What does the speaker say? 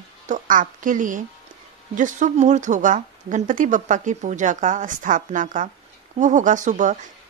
तो आपके लिए जो शुभ मुहूर्त होगा गणपति बप्पा की पूजा का, स्थापना का, वो होगा सुबह।